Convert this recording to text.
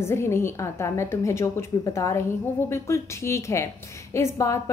नजर ही नहीं आता। मैं तुम्हें जो कुछ भी बता रही हूँ वो बिल्कुल ठीक है। इस बात पर।